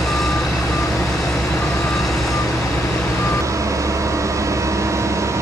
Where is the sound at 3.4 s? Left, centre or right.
Right.